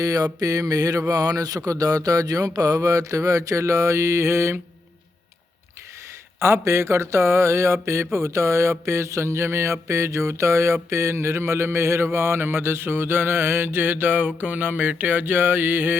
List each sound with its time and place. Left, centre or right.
0.0 s mantra: right
0.3 s speech: right
6.4 s mantra: right